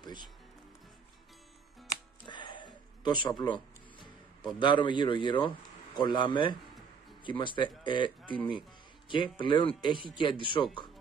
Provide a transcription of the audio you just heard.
Τόσο απλό. Ποντάρουμε γύρω γύρω, κολλάμε και είμαστε έτοιμοι. Και πλέον έχει και αντισόκ.